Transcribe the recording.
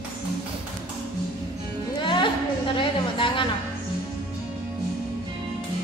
Nah, bentar ya, tepuk tangan.